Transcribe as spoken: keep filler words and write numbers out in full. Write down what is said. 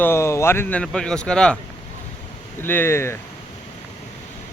ವಾರಿನ ನೆನಪಿಗೋಸ್ಕರ ಇಲ್ಲಿ.